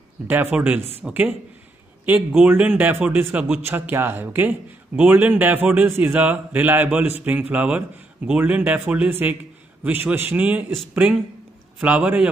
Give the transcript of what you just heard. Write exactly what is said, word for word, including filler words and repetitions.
Daffodils. Okay, एक golden daffodils का गुच्छा क्या है? Okay, golden daffodils is a reliable spring flower. Golden daffodils एक विश्वसनीय स्प्रिंग फ्लावर है या।